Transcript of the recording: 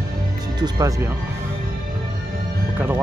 Si tout se passe bien. Donc à droite.